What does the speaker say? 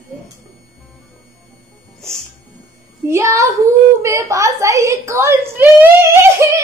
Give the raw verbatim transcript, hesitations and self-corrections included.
Yahoo, मेरे पास आई ये cold drink.